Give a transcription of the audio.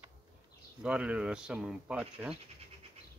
Doar le lăsăm în pace.